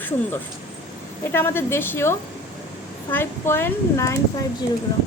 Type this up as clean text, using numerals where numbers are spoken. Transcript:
সুন্দর। এটা আমাদের দেশীয় 5.950 গ্রাম।